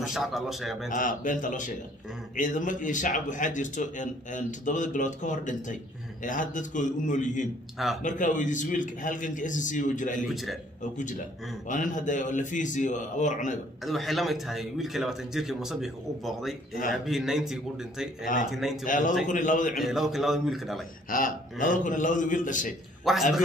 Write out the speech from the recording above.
Shacabka loo sheega beenta. Beenta loo sheega. Ciidamo iyo shacab waxaa jirto 7da bilood ka hor dhintay ee hadda dadkooda u nool yihiin. Markaa weydiis wiilka halganka SSC uu jira. Ku jira. Oo ku jira. Waa nin hadda lafihiisii aboor cunayba. Adi waxay la mid tahay wiilkii 20 jirkii Muuse Biixi uu booqday ee aabihii 90 u dhintay ee 1990 u dhintay. 2002 cunug. 2002 wiilka dhalay. 2002 wiil dhashay. Waxaas.